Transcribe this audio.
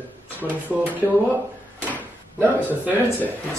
24 kilowatt. No, it's a 30. It's